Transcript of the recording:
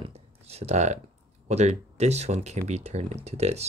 So that whether this one can be turned into this.